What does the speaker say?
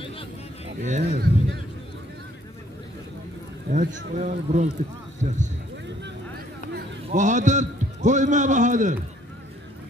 Ач, oyog'i buralib ketdi. Bahodir, qo'yma, Bahodir.